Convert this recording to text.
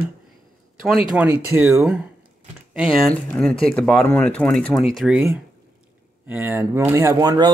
2022, and I'm going to take the bottom one of 2023. And we only have one relative.